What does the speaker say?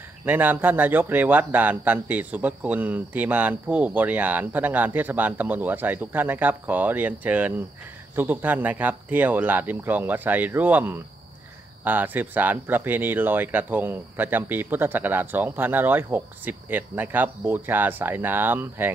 ในนามท่านนายกเรวัตด่านตันติสุภกุลทีมงานผู้บริหารพนักงานเทศบาลตำบลหัวไทรทุกท่านนะครับ ขอเรียนเชิญทุกท่านนะครับ เที่ยวหลาดริมคลองหัวไทรร่วม สืบสานประเพณีลอยกระทงประจำปีพุทธศักราช 2561 นะครับ บูชาสายน้ำแห่ง